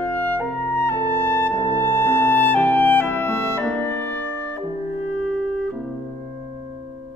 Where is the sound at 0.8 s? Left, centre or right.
Left.